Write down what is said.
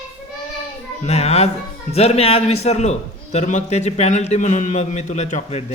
नाही, आज जर मी आज विसरलो तर मग त्याची पॅनल्टी म्हणून मग मी तुला चॉकलेट.